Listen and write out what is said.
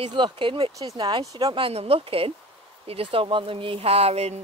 He's looking, which is nice. You don't mind them looking. You just don't want them yee-hawing.